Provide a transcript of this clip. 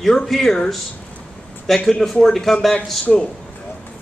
Your peers that couldn't afford to come back to school.